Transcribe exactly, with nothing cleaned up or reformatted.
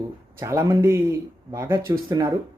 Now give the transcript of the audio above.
చాలామంది బాగా చూస్తున్నారు.